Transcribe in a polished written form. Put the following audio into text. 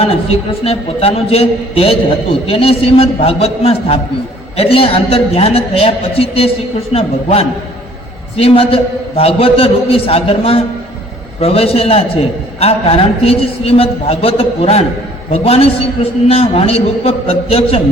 શ્રી કૃષ્ણએ પોતાનું જે તેજ હતું તેને શ્રીમદ ભાગવતમાં સ્થાપ્યું. એટલે અંતર્ધ્યાન થયા પછી તે શ્રી કૃષ્ણ ભગવાન શ્રીમદ ભાગવત રૂપી સાગરમાં પ્રવેશેલા છે. આ કારણથી જ શ્રીમદ ભાગવત પુરાણ ભગવાન શ્રી કૃષ્ણના વાણી રૂપ પ્રત્યક્ષ.